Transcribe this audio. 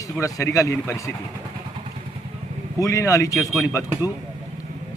కూడా సరిగా లేని పరిస్థితి. కూలీనాలి చేసుకొని బతుకుతూ.